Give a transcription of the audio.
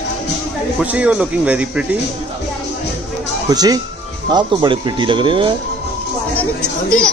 Khushi, you looking very pretty. Khushi, आप तो बड़े प्रिटी लग रहे हो यार।